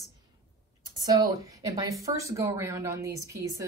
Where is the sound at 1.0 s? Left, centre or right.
Centre.